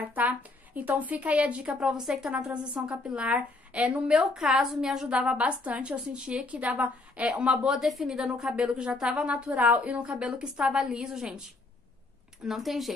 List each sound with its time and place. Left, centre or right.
0.1 s a woman's voice: right
1.7 s a woman's voice: centre
3.3 s a woman's voice: right
4.2 s a woman's voice: centre
5.1 s a woman's voice: centre
6.4 s a woman's voice: right; by 12.9 s centre